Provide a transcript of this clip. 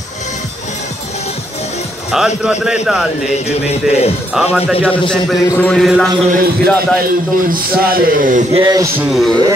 Altro atleta leggermente avvantaggiato sempre dei colori dell'angolo del pirata, il dorsale 10.